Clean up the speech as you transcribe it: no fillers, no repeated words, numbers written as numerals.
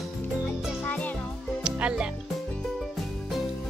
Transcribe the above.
പഞ്ചസാരയാണോ? അല്ല.